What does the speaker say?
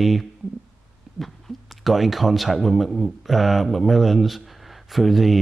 Got in contact with Macmillan's through the